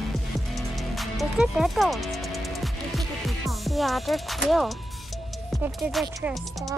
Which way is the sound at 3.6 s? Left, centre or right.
Centre.